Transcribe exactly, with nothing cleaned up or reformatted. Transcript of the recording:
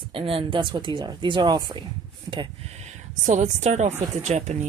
And then that's what these are. These are all free. Okay. So let's start off with the Japanese.